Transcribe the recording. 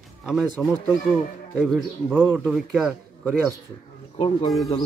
ଆମେ ସମସ୍ତଙ୍କୁ ଏହି ଭୋଟ ଭିକ୍ଷା କରି ଆସୁଛୁ। କ'ଣ କହିବେ?